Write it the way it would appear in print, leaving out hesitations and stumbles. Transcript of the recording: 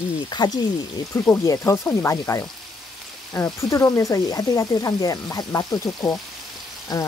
이 가지 불고기에 더 손이 많이 가요. 부드러우면서 야들야들한 게 맛도 좋고.